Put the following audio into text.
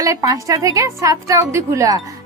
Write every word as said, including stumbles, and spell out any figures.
পাঁচটা থেকে সাতটা অবধি খোলা।